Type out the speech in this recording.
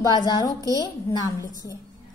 बाजारों के नाम लिखिए।